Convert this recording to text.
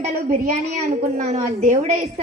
బిర్యానీ అనుకున్నాను, అది దేవుడే ఇస్తాడు.